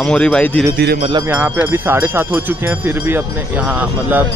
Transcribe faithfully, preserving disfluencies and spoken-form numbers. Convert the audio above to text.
हो रही भाई धीरे धीरे, मतलब यहाँ पे अभी साढ़े सात हो चुके हैं, फिर भी अपने यहाँ मतलब।